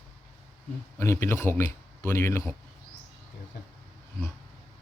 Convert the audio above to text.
อันนี้เป็นเลข 6 นี่ ตัวนี้เป็นเลข 6 เดี๋ยวกัน